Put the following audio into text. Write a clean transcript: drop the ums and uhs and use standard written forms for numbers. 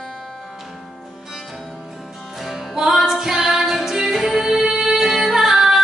What can you do?